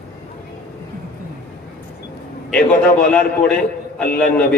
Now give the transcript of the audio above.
একথা বলার পরে আল্লাহ নবী।